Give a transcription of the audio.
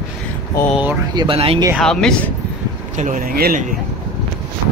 और ये बनाएंगे हाफ मिस, चलो बनाएंगे, ले लीजिए।